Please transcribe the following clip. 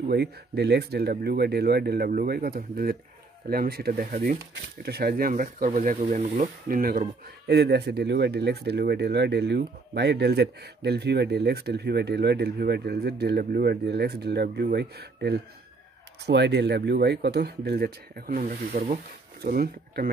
By del x, del W by del y, del W by কত? Del Z. তাহলে আমি সেটা দেখা দিই। এটা সাহায্যে আমরা কী করবো? জ্যাকোবিয়ানগুলো নির্ণয় করবো। এই যে আছে del u by del x, del u by del y, del u by del z, del v by del x, del v by del y, del v by del z, del W by del x, del W by del y, del W by কত? Del Z. এখন আমরা কী করবো? চলুন একটা।